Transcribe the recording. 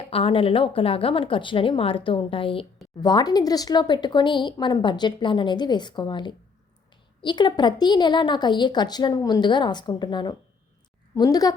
ఆ నెలలో ఒకలాగా మన ఖర్చులనేవి మారుతూ ఉంటాయి. వాటిని దృష్టిలో పెట్టుకొని మనం బడ్జెట్ ప్లాన్ అనేది వేసుకోవాలి. ఇక్కడ ప్రతీ నెల నాకు అయ్యే ఖర్చులను ముందుగా రాసుకుంటున్నాను. ముందుగా.